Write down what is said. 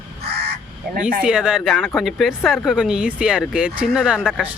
ஈஸியாக தான் இருக்குது. ஆனால் கொஞ்சம் பெருசாக இருக்க கொஞ்சம் ஈஸியாக இருக்குது. சின்னதாக இருந்தால் கஷ்டம்.